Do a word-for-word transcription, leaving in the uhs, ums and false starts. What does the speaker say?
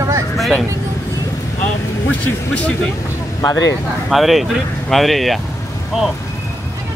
Spain. Um, which, which city? Madrid. Madrid. Madrid, yeah. Oh.